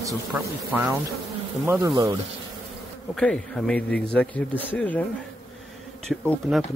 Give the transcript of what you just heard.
So it's probably found the motherlode. Okay, I made the executive decision to open up an